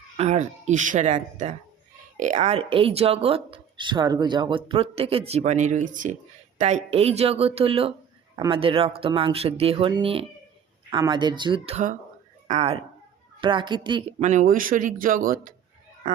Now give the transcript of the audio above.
আর ঈশ্বর আত্মা। আর এই জগৎ স্বর্গ জগৎ প্রত্যেকের জীবনে রয়েছে। তাই এই জগৎ হলো আমাদের রক্ত মাংস দেহ নিয়ে আমাদের যুদ্ধ, আর প্রাকৃতিক মানে ঐশ্বরিক জগৎ।